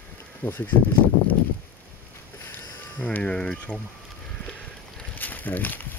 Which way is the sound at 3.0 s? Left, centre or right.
Centre.